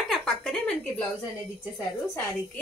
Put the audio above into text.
ఆ పక్కనే మనకి బ్లౌజ్ అనేది ఇచ్చేసారు శారీకి.